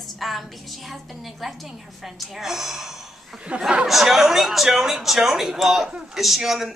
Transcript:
Because she has been neglecting her friend Tara. Joni, Joni, Joni. Well, is she on the?